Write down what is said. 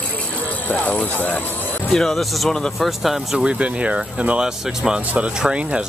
What the hell is that? You know, this is one of the first times that we've been here in the last 6 months that a train has